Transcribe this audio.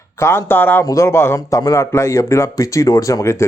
காந்தாரா முதல் பாகம் தமிழ்நாட்டில் எப்படிலாம் பிச்சுக்கிட்டு ஓடிச்சு நமக்கு தெரியும்.